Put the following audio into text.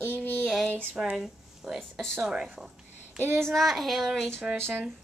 EVA Spartan with assault rifle. It is not Halo Reach version.